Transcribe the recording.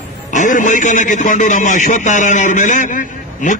ಅವರು ಮೈಕನ್ನ ಕಿತ್ಕೊಂಡು ನಮ್ಮ ಅಶ್ವಥ್ ನಾರಾಯಣ ಅವ್ರ ಮೇಲೆ.